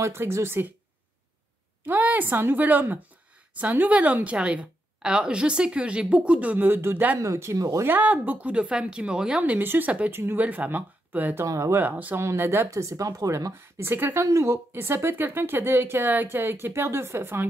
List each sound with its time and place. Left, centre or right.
0.0 s speech: right
1.9 s a woman's voice: right
6.6 s speech: right
7.2 s speech: right
7.8 s a woman's voice: right; by 9.4 s centre
9.4 s a woman's voice: right
10.1 s speech: right
10.4 s a woman's voice: right
11.4 s speech: right
11.7 s speech: right
12.2 s speech: right
12.7 s speech: right
13.5 s speech: right
14.2 s speech: right